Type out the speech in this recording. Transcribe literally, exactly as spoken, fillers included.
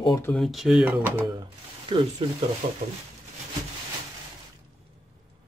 Ortadan ikiye yarıldı. Göğsü bir tarafa atalım.